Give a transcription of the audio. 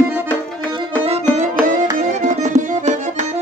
(no speech)